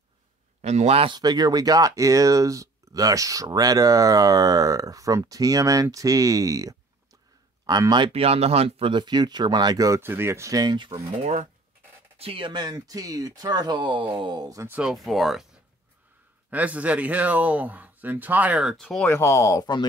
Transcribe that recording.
And the last figure we got is the Shredder from TMNT. I might be on the hunt for the future when I go to the exchange for more TMNT Turtles and so forth. And this is Eddie Hill's entire toy haul from the